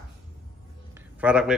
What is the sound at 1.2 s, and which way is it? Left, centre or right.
Speech, centre.